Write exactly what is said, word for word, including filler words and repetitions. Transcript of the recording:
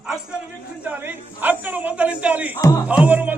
అక్కను వీక్షించాలి, అక్కను మందలించాలి. పవరు.